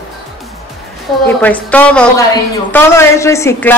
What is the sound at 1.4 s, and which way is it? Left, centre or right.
A man's voice, centre.